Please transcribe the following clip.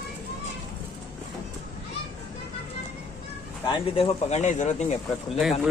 कान भी देखो, पकड़ने की जरूरत नहीं है, खुले कान।